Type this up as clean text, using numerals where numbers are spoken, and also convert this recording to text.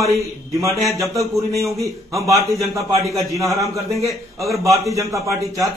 हमारी डिमांडें हैं, जब तक पूरी नहीं होंगी, हम भारतीय जनता पार्टी का जीना हराम कर देंगे। अगर भारतीय जनता पार्टी चाहती